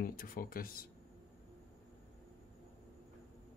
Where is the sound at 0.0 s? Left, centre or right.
Left.